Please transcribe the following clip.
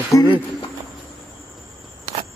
Pore.